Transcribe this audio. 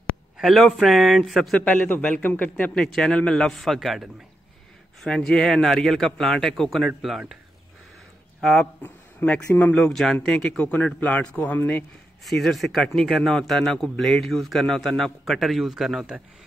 Hello friends, सबसे पहले तो welcome करते हैं अपने चैनल में love for garden में। फ्रेंड्स, ये है नारियल का प्लांट है, कोकोनट प्लांट। आप मैक्सिमम लोग जानते हैं कि कोकोनट प्लांट्स को हमने सीजर से कट नहीं करना होता, ना कोई ब्लेड यूज़ करना होता, ना कोई कटर यूज़ करना होता है।